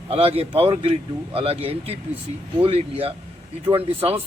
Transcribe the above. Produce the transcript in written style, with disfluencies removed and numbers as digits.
అలాగే power grid, అలాగే NTPC, coal India ఇటువంటి సంస్థ.